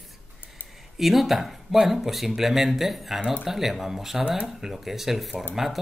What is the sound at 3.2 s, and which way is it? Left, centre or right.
Speech, centre.